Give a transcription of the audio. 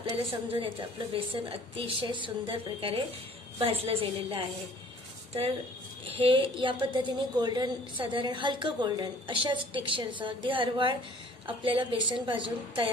आपल्याला समजून येतं आपलं बेसन अतिशय सुंदर प्रकारे भाजलं गेलेलं आहे. तर हे या पद्धतीने गोल्डन, साधारण हलकं गोल्डन अशाच टेक्स्चरचं अगदी हरवाळ आपल्याला बेसन भाजून तयार.